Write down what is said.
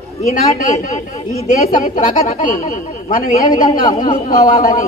ఈనాటి ఈ దేశ ప్రగతికి మనం ఏ విధంగా ముందుకు పోవాలని.